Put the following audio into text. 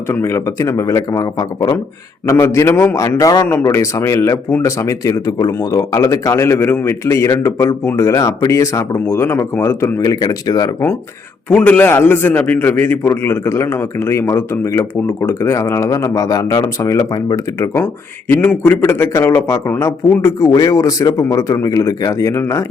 மருத்துவமைகளை பற்றி நம்ம விளக்கமாக பார்க்க போகிறோம். நம்ம தினமும் அன்றாடம் நம்மளுடைய சமையலில் பூண்டை சமைத்து எடுத்துக்கொள்ளும் போதோ அல்லது காலையில் வெறும் வீட்டில் 2 பல் பூண்டுகளை அப்படியே சாப்பிடும் போதோ நமக்கு மருத்துவமைகள் கிடைச்சிட்டு தான் இருக்கும். பூண்டில் அல்லிசின் அப்படின்ற வேதிப்பொருட்கள் இருக்கிறதுல நமக்கு நிறைய மருத்துவமைகளை பூண்டு கொடுக்குது. அதனால தான் நம்ம அதை அன்றாடம் சமையலில் பயன்படுத்திட்டு இருக்கோம். இன்னும் குறிப்பிடத்தக்க அளவில் பார்க்கணும்னா பூண்டுக்கு ஒரே ஒரு சிறப்பு மருத்துவமைகள் இருக்குது. அது என்னென்னா,